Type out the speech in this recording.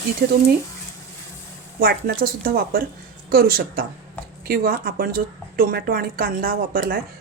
इथे तुम्ही वाटणाचा सुद्धा वापर करू शकता किंवा आपण जो टोमॅटो आणि कांदा वापरला आहे.